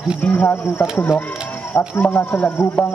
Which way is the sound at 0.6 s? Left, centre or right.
Left.